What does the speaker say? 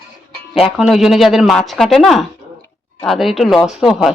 এখন ওই জন্য যাদের মাছ কাটে না তাদের একটু লসও হয়।